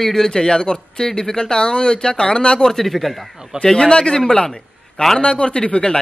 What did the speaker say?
വീഡിയോയിൽ ചെയ്യാം. അത് കുറച്ച് ഡിഫിക്കൽട്ട് ആണോ എന്ന് ചോദിച്ചാൽ കാണുന്ന ആൾക്ക് കുറച്ച് ഡിഫിക്കൽട്ടാണ്, ചെയ്യുന്ന ആൾക്ക് സിമ്പിളാണ്, കാണുന്ന ആൾക്ക് കുറച്ച് ഡിഫിക്കൽട്ടാണ്.